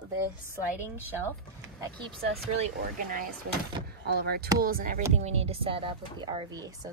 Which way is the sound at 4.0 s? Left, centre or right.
Right.